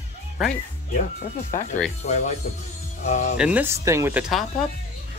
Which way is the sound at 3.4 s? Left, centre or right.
Centre.